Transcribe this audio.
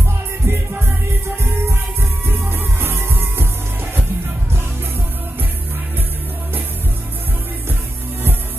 All the people ready to the right.